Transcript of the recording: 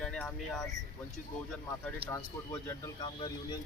आणि आम्ही आज वंचित बहुजन माथाडी ट्रान्सपोर्ट व जनरल कामगार युनियन.